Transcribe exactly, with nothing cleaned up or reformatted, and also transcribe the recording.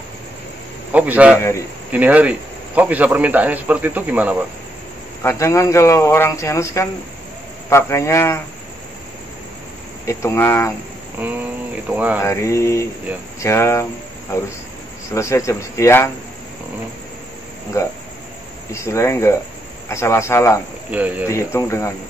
Kok bisa Dini hari. Dini hari? Kok bisa permintaannya seperti itu gimana, Pak? Kadang kan kalau orang Chinese kan pakainya hitungan Hmm, hitungan. Hari, Ya. jam, harus selesai jam sekian, Hmm. enggak istilahnya enggak asal-asalan, Iya, iya. iya. dihitung dengan.